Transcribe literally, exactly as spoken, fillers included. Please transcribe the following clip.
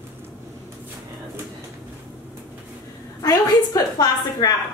And I always put plastic wrap.